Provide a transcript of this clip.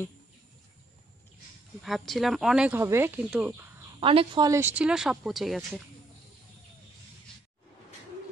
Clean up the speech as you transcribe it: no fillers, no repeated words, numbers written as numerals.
ভাবছিলাম অনেক হবে, কিন্তু অনেক ফল এসেছিল, সব পচে গেছে।